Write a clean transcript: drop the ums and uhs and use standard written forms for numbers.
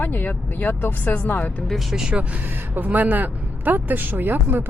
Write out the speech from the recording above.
Я то все знаю. Тим більше, що в мене. Та ти що, як ми